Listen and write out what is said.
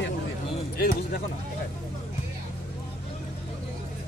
এই বুঝে দেখো না।